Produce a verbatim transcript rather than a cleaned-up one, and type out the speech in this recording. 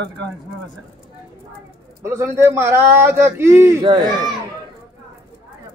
बोलो शनिदेव महाराज की जय।